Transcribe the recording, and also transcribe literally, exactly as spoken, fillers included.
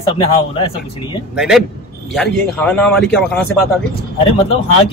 सबने हाँ बोला, ऐसा कुछ नहीं है। नहीं नहीं यार, ये हाँ ना वाली क्या कहाँ से बात आ गई? अरे मतलब हाँ।